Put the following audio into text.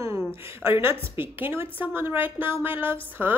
Are you not speaking with someone right now, my loves, huh?